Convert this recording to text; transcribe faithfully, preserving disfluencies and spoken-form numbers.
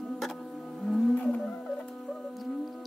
(no speech)